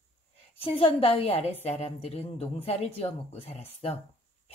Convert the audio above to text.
신선바위 아랫사람들은 농사를 지어 먹고 살았어.